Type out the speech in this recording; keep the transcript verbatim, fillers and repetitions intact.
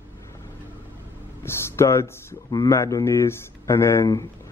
The studs mad on these, and then.